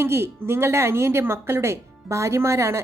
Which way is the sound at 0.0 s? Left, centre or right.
Right.